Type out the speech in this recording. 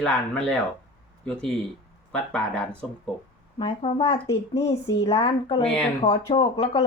ล้านมาแล้ว อยู่ที่วัดป่าด่านส้มกบ หมายความว่าติดหนี้4 ล้านก็เลย แม่น ไปขอโชคแล้วก็